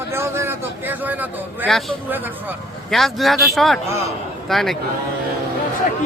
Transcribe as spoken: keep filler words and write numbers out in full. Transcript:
দেওয়া যায় না তো, ক্যাশ হয় না তো। ক্যাশ? দু হাজার শর্ট। ক্যাশ দুই হাজার শর্ট, তাই নাকি?